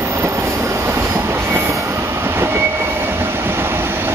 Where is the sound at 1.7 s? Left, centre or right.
Right.